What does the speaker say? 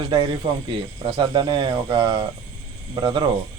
Dairy ఫామ్కి Prasad అనే ఒక brother.